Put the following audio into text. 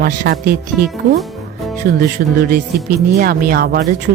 আমার সাথে থেকো। সুন্দর সুন্দর রেসিপি নিয়ে আমি আবারও।